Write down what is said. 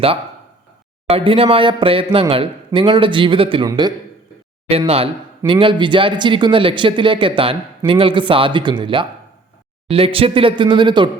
കഠിനമായ പ്രയത്നങ്ങൾ നിങ്ങളുടെ ജീവിതത്തിലുണ്ട്. എന്നാൽ നിങ്ങൾ വിചാരിച്ചിരിക്കുന്ന ലക്ഷ്യത്തിലേക്കെത്താൻ നിങ്ങൾക്ക് സാധിക്കുന്നില്ല. ലക്ഷ്യത്തിലെത്തുന്നതിന് തൊട്ട്